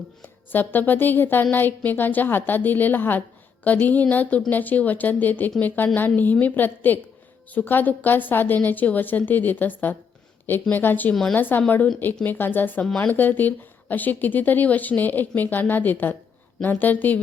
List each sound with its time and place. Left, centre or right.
0.5 s a woman's voice: left
11.1 s speech: centre
11.3 s a woman's voice: left